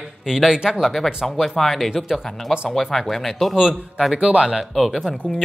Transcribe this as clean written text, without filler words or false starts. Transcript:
Thì đây chắc là cái vạch sóng Wi-Fi để giúp cho khả năng bắt sóng Wi-Fi của em này tốt hơn. Tại vì cơ bản là ở cái phần khung.